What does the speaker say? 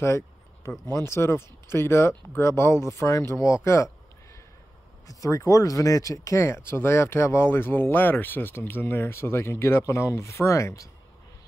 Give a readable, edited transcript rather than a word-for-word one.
Put one set of feet up, grab a hold of the frames and walk up. 3/4 of an inch it can't, so they have to have all these little ladder systems in there so they can get up and onto the frames.